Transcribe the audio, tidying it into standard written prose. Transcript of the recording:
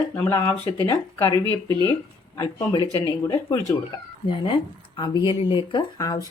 നമ്മൾ ആവശ്യത്തിന് കറിവേപ്പിലയും അല്പം വെളിച്ചെണ്ണയും കൂടെ ഒഴിച്ചു കൊടുക്കാം. ഞാൻ അവിയലിലേക്ക്